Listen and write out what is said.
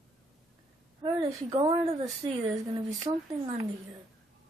I heard if you go under the sea, there's going to be something under here.